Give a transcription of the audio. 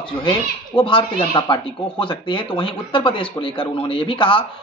जो है वो भारतीय जनता पार्टी को हो सकती है। तो वहीं उत्तर प्रदेश को लेकर उन्होंने ये भी कहा।